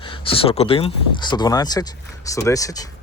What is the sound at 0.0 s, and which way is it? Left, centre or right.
Speech, centre.